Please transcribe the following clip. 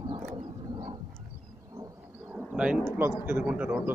9th బ్లాక్కి ఎదుర్కొంటే road.